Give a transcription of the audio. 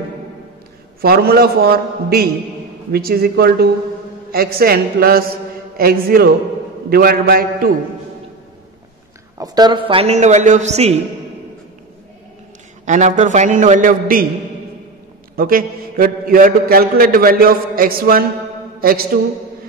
Formula for D, which is equal to xn plus x0 divided by 2. After finding the value of C and after finding the value of D, okay, you have to calculate the value of x1, x2.